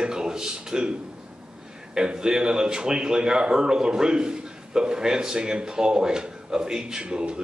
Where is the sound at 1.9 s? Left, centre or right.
Right.